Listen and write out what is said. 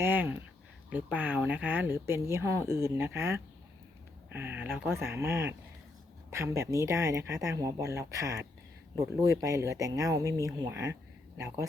ง หรือเปล่านะคะ หรือเป็นยี่ห้ออื่นนะคะ เราก็สามารถ ทำแบบนี้ได้นะคะ ถ้าหัวบอลเราขาดหลุดลุ่ยไปเหลือแต่เง่าไม่มีหัว เราก็